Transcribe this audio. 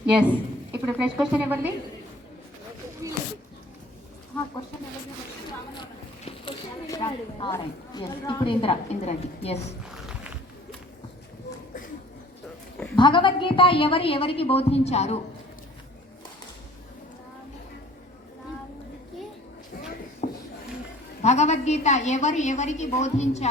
Yes, ఇప్పుడు fresh question ఎవరిది? Question ఎవరిది? ఎస్, ఇప్పుడు ఇందిరాకి. ఎస్, భగవద్గీత ఎవరు ఎవరికి బోధించారు? భగవద్గీత ఎవరు ఎవరికి బోధించారు?